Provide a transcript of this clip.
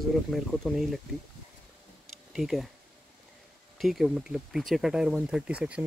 ज़रूरत मेरे को तो नहीं लगती। ठीक है, मतलब पीछे का टायर 130 सेक्शन।